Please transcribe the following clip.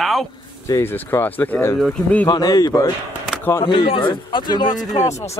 Now. Jesus Christ, look at him. You're a comedian. Can't hear you, bro. Can't hear you, bro. I do like to class myself.